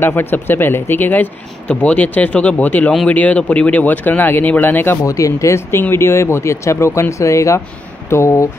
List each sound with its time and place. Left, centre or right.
0.0 s speech: left
5.0 s speech: left